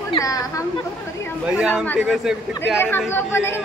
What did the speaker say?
ना, हमको थोड़ी, हमको ना भैया हम केकर से अभी तक प्यार नहीं हम लोग को किए। नहीं।